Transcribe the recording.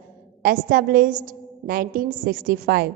established 1965.